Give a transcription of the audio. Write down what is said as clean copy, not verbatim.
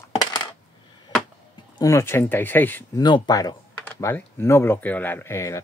Un 86, no paro, ¿vale? No bloqueo la